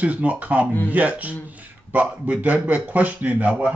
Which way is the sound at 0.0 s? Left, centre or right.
Right.